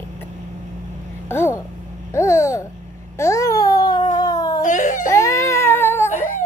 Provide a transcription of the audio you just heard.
Oh. Oh. Oh. Oh.